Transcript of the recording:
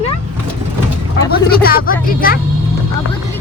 অবত্রিকা, অবত্রিকা, অবত্রিকা।